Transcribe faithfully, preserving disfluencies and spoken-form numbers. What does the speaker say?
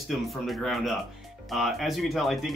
System from the ground up. Uh, as you can tell, I did.